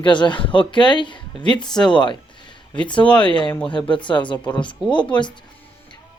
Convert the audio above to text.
Каже: "Окей, відсилай". Відсилаю я йому ГБЦ в Запорозьку область.